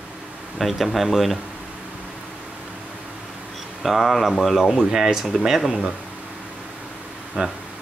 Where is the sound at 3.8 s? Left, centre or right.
Centre.